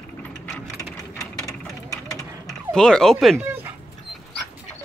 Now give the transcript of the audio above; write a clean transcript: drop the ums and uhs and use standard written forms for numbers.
Puller, open.